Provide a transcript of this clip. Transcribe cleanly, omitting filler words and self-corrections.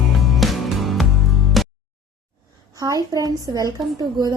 Hi friends, welcome to Godavari.